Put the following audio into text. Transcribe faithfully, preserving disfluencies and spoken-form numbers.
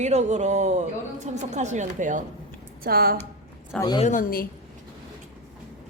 브이로그로 참석하시면 돼요. 자, 자 예은 언니.